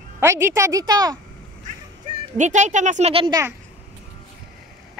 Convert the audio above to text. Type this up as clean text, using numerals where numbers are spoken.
Hoy, dito, dito. Dito, ito mas maganda.